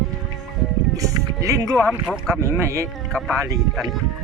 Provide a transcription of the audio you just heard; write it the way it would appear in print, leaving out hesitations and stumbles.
Lingguhan po kami may kapalitan.